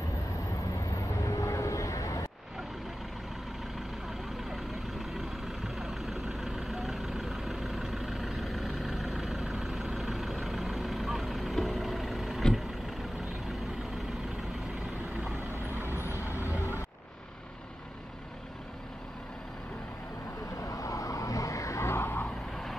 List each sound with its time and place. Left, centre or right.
0.7 s vehicle: left
4.5 s vehicle: centre
15.5 s vehicle: right
15.9 s vehicle: left
20.5 s vehicle: left